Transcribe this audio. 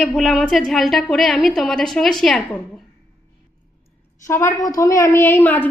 ভোলা মাছের ঝালটা করে আমি তোমাদের সঙ্গে শেয়ার করব। সবার প্রথমে আমি এই মাছ।